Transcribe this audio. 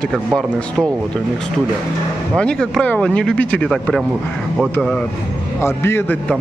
Как барный стол, вот у них стулья. Но они, как правило, не любители так прям вот обедать там.